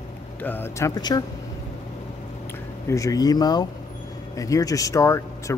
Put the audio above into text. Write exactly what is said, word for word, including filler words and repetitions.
Uh, temperature. Here's your E M O, and here's your start to